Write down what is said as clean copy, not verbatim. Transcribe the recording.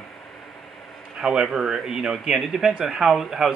However, you know, again, it depends on how